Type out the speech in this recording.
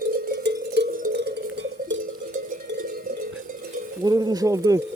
Kurulmuş olduğu.